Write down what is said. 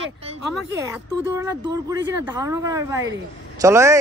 আমাকে এত দৌড়ানো দৌড় করেছে না, ধারণা করার বাইরে। চলো।